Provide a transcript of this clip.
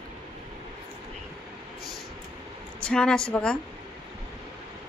छान असं बघा.